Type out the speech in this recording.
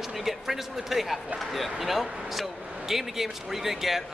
You get. Fran doesn't really play halfway. Yeah. You know? So game to game, it's what you're going to get.